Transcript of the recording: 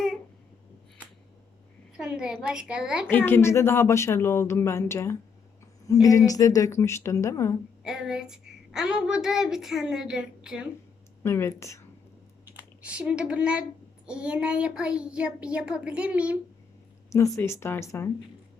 Sonra başka da kalmadı. İkincide daha başarılı oldum bence. Birincide dökmüştün, değil mi? Evet. Ama burada bir tane döktüm. Evet. Şimdi bunları yine yapabilir miyim? Nasıl istersen.